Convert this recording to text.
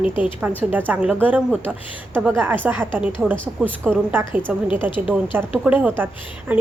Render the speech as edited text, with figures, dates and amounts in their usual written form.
आणि तेजपानसुद्धा चांगलं गरम होतं. तर बघा, असं हाताने थोडंसं कुस्करून टाकायचं, म्हणजे त्याचे 2-4 तुकडे होतात आणि.